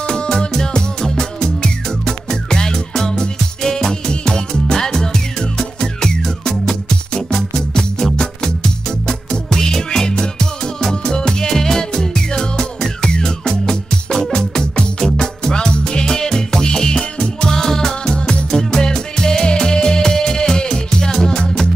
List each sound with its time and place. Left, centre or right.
0.0 s music: centre
18.1 s music: left
18.5 s music: centre